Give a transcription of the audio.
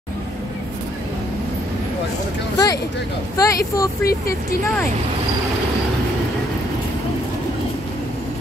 34 359.